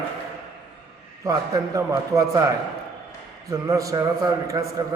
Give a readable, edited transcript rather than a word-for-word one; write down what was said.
तो अत्यंत महत्त्वाचा आहे. जुन्नर शहराचा विकास करता.